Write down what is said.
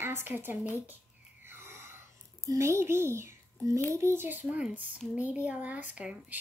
Ask her to make, maybe just once. Maybe I'll ask her.